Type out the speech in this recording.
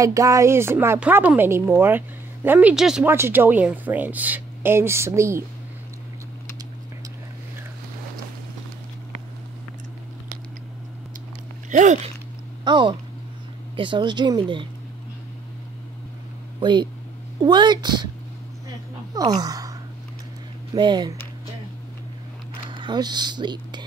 That guy isn't my problem anymore. Let me just watch Joey and Friends and sleep. Oh, guess I was dreaming then. Wait, what? Oh, man. I was asleep.